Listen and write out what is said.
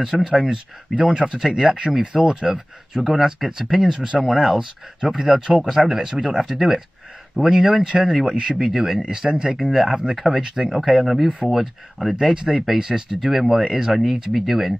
And sometimes we don't want to have to take the action we've thought of, so we'll go and ask, get opinions from someone else, so hopefully they'll talk us out of it so we don't have to do it. But when you know internally what you should be doing, it's then having the courage to think, okay, I'm going to move forward on a day-to-day basis to doing what it is I need to be doing.